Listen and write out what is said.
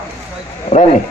రండి.